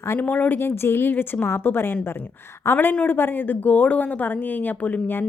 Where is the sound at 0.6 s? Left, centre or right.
Left.